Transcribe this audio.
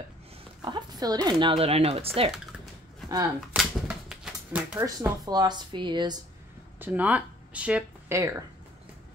I'll have to fill it in now that I know it's there. My personal philosophy is to not ship air.